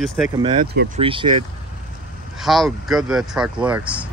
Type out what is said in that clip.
Just take a minute to appreciate how good that truck looks.